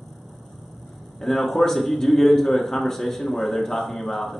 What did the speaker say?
And then, of course, if you do get into a conversation where they're talking about the